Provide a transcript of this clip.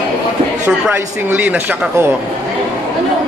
Surprisingly, nashock ako.